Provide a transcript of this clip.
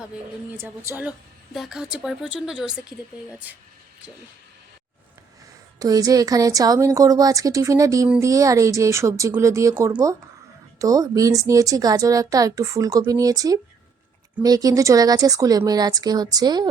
হবে, এগুলো নিয়ে যাবো। চলো দেখা হচ্ছে পরে, প্রচণ্ড জোরসে খিদে পেয়ে গেছে, চলো। তো এই যে এখানে চাউমিন করব আজকে টিফিনে, ডিম দিয়ে, আর এই যে এই সবজিগুলো দিয়ে করব। তো বিনস নিয়েছি, গাজর একটা, আর একটু ফুলকপি নিয়েছি। মেয়ে কিন্তু চলে গেছে স্কুলে, মেয়ের আজকে হচ্ছে